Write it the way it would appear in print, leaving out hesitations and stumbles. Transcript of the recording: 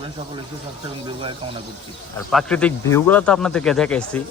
সকলের সুস্বাস্থ্য এবং দীর্ঘায়ু কামনা করছি। আর প্রাকৃতিক ভিউগুলো তো আপনাদেরকে দেখাইছি।